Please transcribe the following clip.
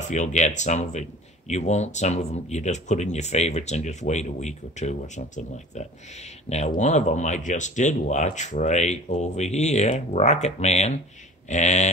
You'll get, some of it you won't. Some of them you just put in your favorites and just wait a week or two or something like that. Now, one of them I just did watch right over here, Rocket Man. And